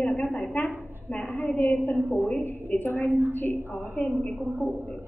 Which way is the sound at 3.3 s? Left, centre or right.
Left.